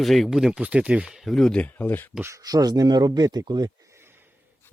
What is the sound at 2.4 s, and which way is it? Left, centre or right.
Speech, right.